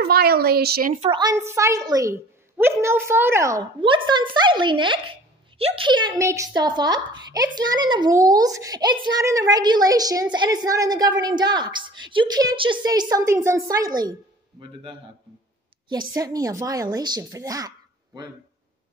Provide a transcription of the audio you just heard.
Violation for unsightly with no photo. What's unsightly, Nick? You can't make stuff up. It's not in the rules. It's not in the regulations, and it's not in the governing docs. You can't just say something's unsightly. When did that happen? You sent me a violation for that. When?